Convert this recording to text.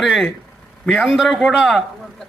మరి మీ అందరూ కూడా.